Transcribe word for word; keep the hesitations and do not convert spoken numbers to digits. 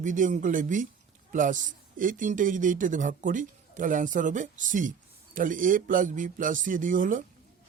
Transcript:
B দিয়ে গুণ করলে বি প্লাস এই তিনটাকে যদি এইটাতে ভাগ করি তাহলে অ্যান্সার হবে সি। তাহলে A plus B plus C এদিকে হলো।